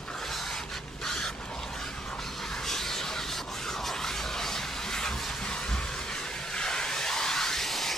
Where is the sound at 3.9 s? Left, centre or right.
Centre.